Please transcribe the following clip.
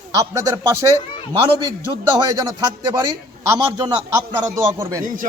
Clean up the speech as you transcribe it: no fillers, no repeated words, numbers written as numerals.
আপনাদের পাশে মানবিক যোদ্ধা হয়ে যেন থাকতে পারি, আমার জন্য আপনারা দোয়া করবেন।